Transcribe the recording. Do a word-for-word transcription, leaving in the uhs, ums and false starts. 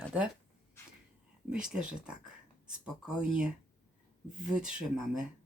Radę. Myślę, że tak, spokojnie wytrzymamy.